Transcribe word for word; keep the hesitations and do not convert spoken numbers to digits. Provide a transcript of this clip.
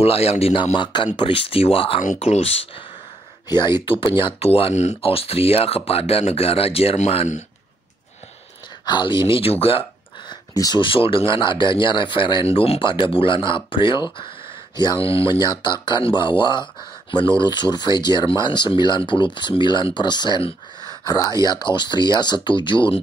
Itulah yang dinamakan peristiwa Anschluss, yaitu penyatuan Austria kepada negara Jerman. Hal ini juga disusul dengan adanya referendum pada bulan April yang menyatakan bahwa menurut survei Jerman sembilan puluh sembilan persen rakyat Austria setuju.